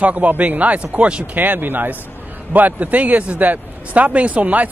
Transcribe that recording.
Talk about being nice. Of course you can be nice. But the thing is that stop being so nice.